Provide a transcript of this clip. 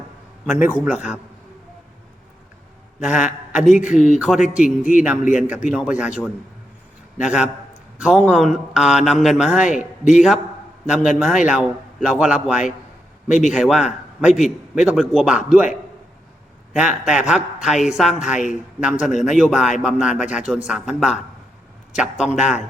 มันไม่คุ้มหรอกครับ นะฮะอันนี้คือข้อเท็จจริงที่นำเรียนกับพี่น้องประชาชน นะครับเขาเอานำเงินมาให้ดีครับนำเงินมาให้เราเราก็รับไว้ ไม่มีใครว่าไม่ผิดไม่ต้องไปกลัวบาปด้วย นะแต่พรรคไทยสร้างไทยนำเสนอนโยบายบำนาญประชาชน 3,000 บาท จับต้องได้